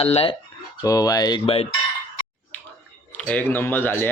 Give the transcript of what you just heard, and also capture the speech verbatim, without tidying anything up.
चाललाय. हो बाय, एक बाईट एक नंबर झाले.